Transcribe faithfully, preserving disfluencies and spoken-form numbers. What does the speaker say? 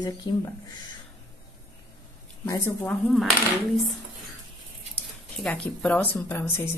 Aqui embaixo. Mas eu vou arrumar eles. Chegar aqui próximo pra vocês.